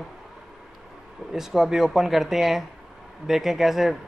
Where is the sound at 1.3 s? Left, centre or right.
Centre.